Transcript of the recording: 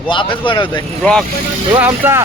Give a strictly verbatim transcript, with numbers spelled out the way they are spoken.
वाकच बनवतोय. ब्लॉग तो आमचा.